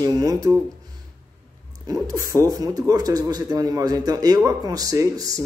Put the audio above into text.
Muito, muito fofo, muito gostoso você ter um animalzinho. Então eu aconselho sim.